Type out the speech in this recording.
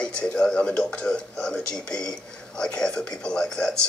I'm a doctor, I'm a GP, I care for people like that.